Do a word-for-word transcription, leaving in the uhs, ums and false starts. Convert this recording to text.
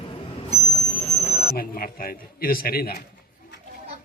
ಬಂದ್ ಮಾಡ್ತಾ ಇದ್ದೆ. ಇದು ಸರಿನಾ?